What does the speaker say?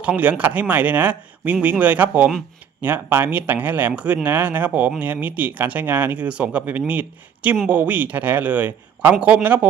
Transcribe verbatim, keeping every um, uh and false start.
ทองเหลืองขัดให้ใหม่เลยนะ วิงวิงเลยครับผมเนี่ยปลายมีดแต่งให้แหลมขึ้นนะนะครับผมเนี่ยมิติการใช้งานนี่คือสมกับเป็นมีดจิมโบวี่แท้ๆเลย ความคมนะครับผม